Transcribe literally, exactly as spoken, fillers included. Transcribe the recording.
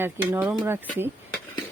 আর কি নরম রাখছি।